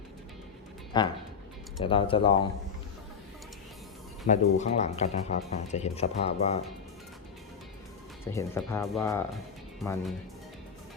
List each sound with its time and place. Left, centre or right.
0.9 s speech: centre
4.3 s speech: centre
8.3 s speech: centre